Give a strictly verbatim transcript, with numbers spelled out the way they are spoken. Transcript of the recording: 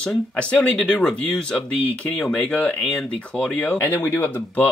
I still need to do reviews of the Kenny Omega and the Claudio. And then we do have the Bucks.